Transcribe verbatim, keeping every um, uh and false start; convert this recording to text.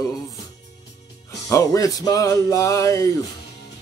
Oh, it's my life.